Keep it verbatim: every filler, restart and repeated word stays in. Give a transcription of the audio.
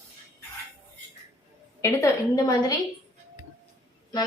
எடுத்த இந்த மாதிரி.